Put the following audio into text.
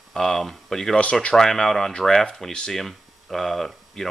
But you could also try them out on draft when you see them.